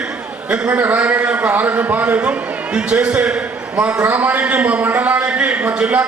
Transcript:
ఎందుకంటే రాయరెడ్డి యొక్క ఆరోగ్యం బాగాలేదు. ఇది చేస్తే మా గ్రామానికి, మా మండలానికి, మా జిల్లా.